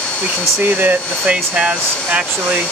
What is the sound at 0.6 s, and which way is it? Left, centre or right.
Speech, right.